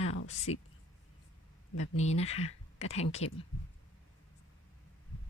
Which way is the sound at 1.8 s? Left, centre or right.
Centre.